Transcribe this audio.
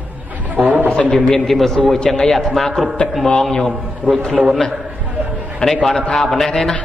អូបើសិនជាមានគេមកសួរអញ្ចឹងអីអាត្មាគ្រប់ទឹកហ្មងញោមរួចខ្លួនណាអានេះគ្រាន់តែថាប៉ុណ្ណេះទេណា។